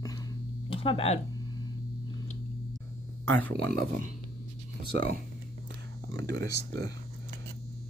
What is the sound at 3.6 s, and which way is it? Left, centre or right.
Speech, right.